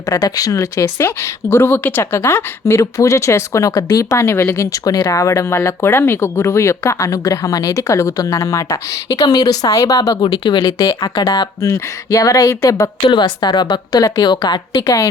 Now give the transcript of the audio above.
ప్రదక్షిణలు చేసి గురువుకి చక్కగా మీరు పూజ చేసుకొని ఒక దీపాన్ని వెలిగించుకొని రావడం వల్ల కూడా మీకు గురువు యొక్క అనుగ్రహం అనేది కలుగుతుందన్నమాట. ఇక మీరు సాయిబాబా గుడికి వెళితే అక్కడ ఎవరైతే భక్తులు వస్తారో ఆ భక్తులకి ఒక అట్టికాయ.